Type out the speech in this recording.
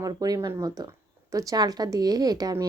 আমার পরিমাণ মতো। তো চালটা দিয়ে এটা আমি